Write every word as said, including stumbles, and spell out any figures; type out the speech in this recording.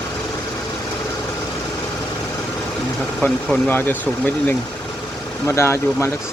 นี่ครับ control วาล์วจะสูงไปนิดนึง ธรรมดาอยู่มาสัก